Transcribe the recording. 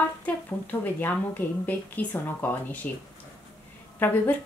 Parte appunto vediamo che i becchi sono conici. Proprio per